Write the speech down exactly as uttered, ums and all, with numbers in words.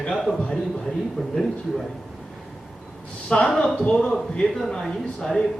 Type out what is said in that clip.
जगात भारी भारी पंढरीची वारी, सान थोर भेद नाही सारे.